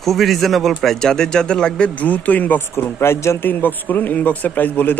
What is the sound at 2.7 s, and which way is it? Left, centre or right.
Speech, left.